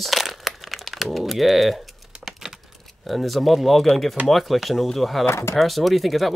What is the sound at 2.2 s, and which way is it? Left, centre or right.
Typing, centre.